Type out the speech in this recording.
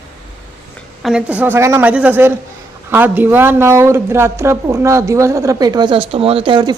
आणि तसं सगळ्यांना माहितीच असेल, हा दिवा 9 रात्र पूर्ण दिवस रात्र पेटवायचा असतो, म्हणून त्यावरती.